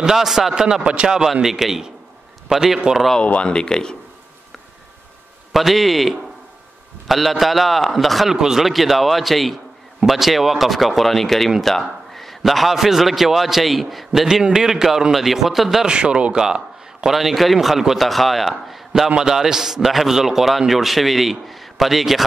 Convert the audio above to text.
دا ساتنه په چا باندې کوي؟ په دې قراو باندې کوي. په دې الله تعالی د خلکو زړه کې دا واچي، بچي وقف کا قران کریم ته، د حافظ زړه کې واچي، د دین ډیر کارونه دي، خو ته در شروع کا، قران کریم خلکو ته خایا. دا مدارس د حفظ القرآن جوړ شوی دي، په دې کې.